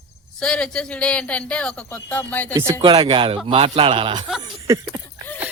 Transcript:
So ఈరోజు వచ్చేసి video ఏంటంటే ఒక కొత్త అమ్మాయితో పిసుక్కోవడం కాదు, మాట్లాడాలా.